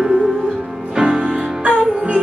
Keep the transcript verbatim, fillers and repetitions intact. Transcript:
I need.